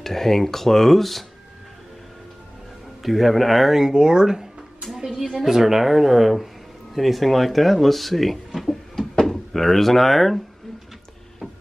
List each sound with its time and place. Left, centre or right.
0.0 s speech: centre
3.0 s speech: centre
3.7 s speech: centre
4.9 s a woman's voice: centre
8.5 s music: centre
9.2 s speech: centre